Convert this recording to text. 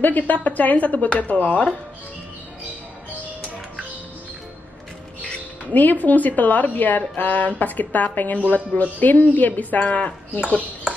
Udah, kita pecahin satu butir telur. Ini fungsi telur biar pas kita pengen bulat-bulatin dia bisa ngikut.